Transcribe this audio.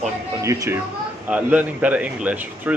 on YouTube, learning better English through